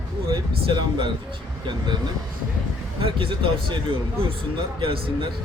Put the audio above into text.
Uğrayıp bir selam verdik kendilerine. Herkese tavsiye ediyorum. Buyursunlar, gelsinler.